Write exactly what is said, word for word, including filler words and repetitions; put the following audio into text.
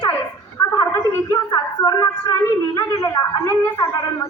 चाळीस हा भारतातील इतिहासात सुवर्णाक्षरांनी लिहिला गेलेला अनन्यसाधारण.